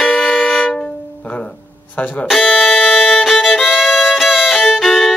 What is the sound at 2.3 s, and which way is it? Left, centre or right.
Music, centre.